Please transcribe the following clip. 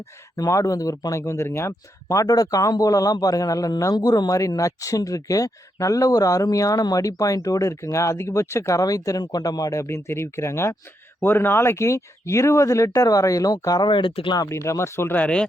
இந்த மாடு வந்து விற்பனைக்கு வந்துருங்க. மாட்டோட காம்போலெல்லாம் பாருங்கள், நல்ல நங்குற மாதிரி நச்சுன்னு இருக்குது. நல்ல ஒரு அருமையான மடி பாயிண்ட்டோடு இருக்குங்க. அதிகபட்ச கறவை திறன் கொண்ட மாடு அப்படின்னு தெரிவிக்கிறாங்க. ஒரு நாளைக்கு 20 லிட்டர் வரையிலும் கறவை எடுத்துக்கலாம் அப்படின்ற மாதிரி சொல்கிறாரு.